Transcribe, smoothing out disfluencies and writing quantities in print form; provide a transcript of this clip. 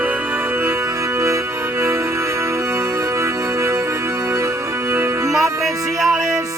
માટે શિયાળે.